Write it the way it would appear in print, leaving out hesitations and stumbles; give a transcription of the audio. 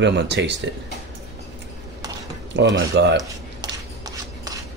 I'm gonna taste it. Oh my God.